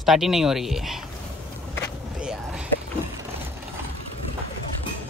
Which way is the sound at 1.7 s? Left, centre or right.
Centre.